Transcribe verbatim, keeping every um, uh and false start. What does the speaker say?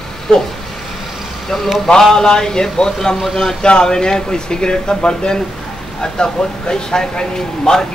ओ चलो बाल आई ये बोतला मोतला चाह ने कोई सिगरेट तो भर then अता खुद कई शाय कहीं मर।